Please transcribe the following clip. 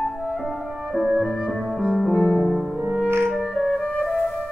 (no speech)